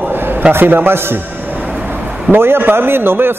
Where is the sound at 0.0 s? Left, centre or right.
Right.